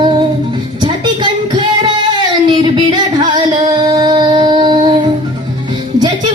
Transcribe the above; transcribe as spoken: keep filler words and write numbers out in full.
छाती कणखर निर्भीड ढाल, ज्याची.